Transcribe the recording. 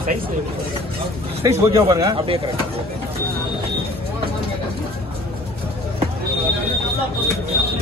Size ஓகேவா பாருங்க. அப்படியே கரெக்டாக.